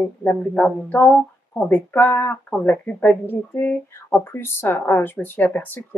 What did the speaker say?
La plupart du temps, qui ont des peurs, qui ont de la culpabilité. En plus, je me suis aperçue qu'il